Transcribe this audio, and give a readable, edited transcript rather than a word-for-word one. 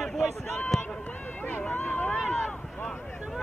Your voices.